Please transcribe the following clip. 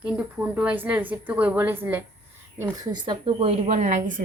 কিন্তু ফোনটো আহিছিলে, ৰিচিভটো কৰিব লাগিছিলে, ছুইচ অফটো কৰি দিব নালাগিছিলে।